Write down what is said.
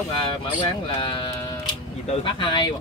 Và mở quán là Gì Tư? Bác Hai.